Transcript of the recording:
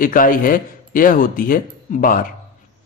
इकाई है यह होती है बार।